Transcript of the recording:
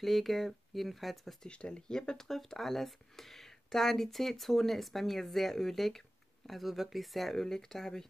Pflege, jedenfalls was die Stelle hier betrifft, alles. Dann die C-Zone ist bei mir sehr ölig, also wirklich sehr ölig. Da habe ich